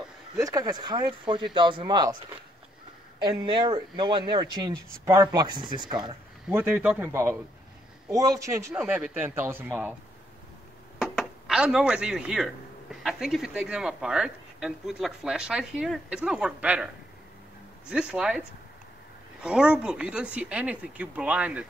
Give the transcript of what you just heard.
This car has 140,000 miles, and no one never changed spark plugs in this car. What are you talking about? Oil change? No, maybe 10,000 miles. I don't know why it's even here. I think if you take them apart and put like flashlight here, it's gonna work better. This light, horrible. You don't see anything. You're blinded.